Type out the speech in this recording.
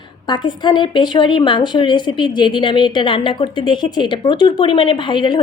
পাকিস্তানের পেশোয়ারি মাংসের রেসিপি যেদিন আমি এটা রান্না করতে দেখেছি, এটা প্রচুর পরিমাণে ভাইরাল।